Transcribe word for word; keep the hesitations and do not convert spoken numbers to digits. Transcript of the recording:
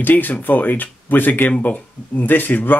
Decent footage with a gimbal. And this is right.